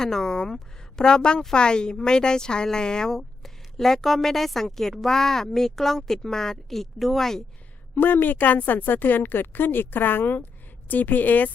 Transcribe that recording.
นอม เพราะบั้งไฟไม่ได้ใช้แล้ว และก็ไม่ได้สังเกตว่ามีกล้องติดมาอีกด้วย เมื่อมีการสั่นสะเทือนเกิดขึ้นอีกครั้ง GPS